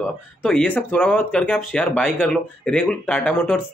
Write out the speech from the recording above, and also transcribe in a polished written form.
आप। तो ये सब थोड़ा बहुत करके आप शेयर बाय कर लो। Regular Tata Motors.